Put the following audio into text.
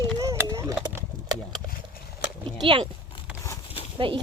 เกี่ยงเกี่ยง อีเกี้ยง และอี